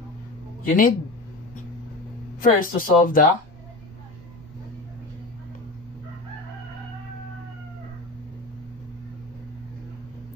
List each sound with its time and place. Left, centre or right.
0.7 s speech: left
2.4 s speech: left